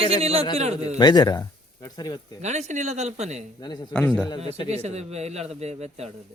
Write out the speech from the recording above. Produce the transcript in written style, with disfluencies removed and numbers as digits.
ಬೈದಾರ? ಗಣೇಶನ ಇಲ್ಲ ತಲ್ಪನೆ. ಅಂದ. ಸುಕೇಶದ ಇಲ್ಲಾರ್ದ ಬೆತ್ತಾಡುದು.